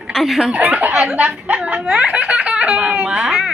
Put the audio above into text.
Anak. Anak. Mama. Mama.